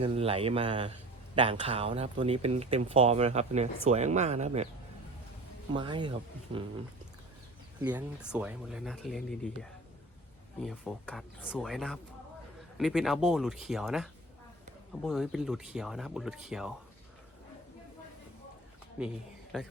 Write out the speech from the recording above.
เงินไหลมาด่างขาวนะครับ ตัวนี้เป็นเต็มฟอร์มนะครับเนี่ยสวยมากๆนะครับเนี่ย ไม้ครับ เลี้ยงสวยหมดเลยนะเลี้ยงดีๆอะ เนี่ยโฟกัสสวยนะครับ อันนี้เป็นอาโบหลุดเขียวนะ อาโบตัวนี้เป็นหลุดเขียวนะครับหลุดเขียว นี่แล้ว